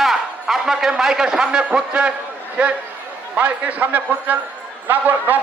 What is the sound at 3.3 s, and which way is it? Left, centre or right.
A man's voice, right.